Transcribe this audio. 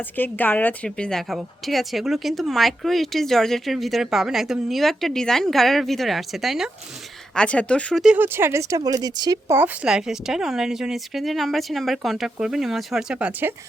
আজকে gharara three piece দেখাবো, ঠিক আছে? এগুলো কিন্তু মাইক্রো স্টিচ জর্জেটের ভিতরে পাবেন, একদম নিউ একটা ডিজাইন গারারার ভিতরে আসছে, তাই না? আচ্ছা, তো শ্রুতি হচ্ছে অ্যাড্রেসটা বলে দিচ্ছি, পপস লাইফস্টাইল। অনলাইনের জন্য স্ক্রিনের নাম্বার আছে, নাম্বার কন্ট্যাক্ট করবেন, ইমো হোয়াটসঅ্যাপ আছে।